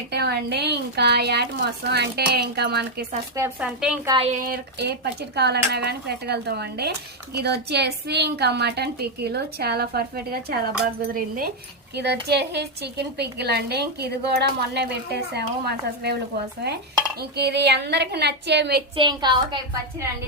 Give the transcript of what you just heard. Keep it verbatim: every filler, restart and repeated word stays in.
పెట్టామండి. ఇంకా యాట మోసం అంటే ఇంకా మనకి సబ్స్క్రైబ్స్ అంటే ఇంకా ఏ ఏ పచ్చడి కావాలన్నా కానీ పెట్టగలుగుతామండి. ఇది వచ్చేసి ఇంకా మటన్ పికిలు చాలా పర్ఫెక్ట్గా చాలా బాగా కుదిరింది. ఇది వచ్చేసి చికెన్ పికిల్ అండి. ఇంక ఇది కూడా మొన్నే పెట్టేసాము మన సబ్స్క్రైబర్ల కోసమే. ఇంక ఇది అందరికి నచ్చే మెచ్చే ఇంకా ఆవకాయ పచ్చడి అండి.